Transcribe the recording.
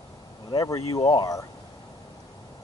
Whatever you are.